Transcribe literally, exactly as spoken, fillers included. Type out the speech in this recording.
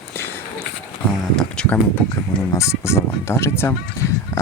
А, так, чекаємо, поки воно у нас завантажиться.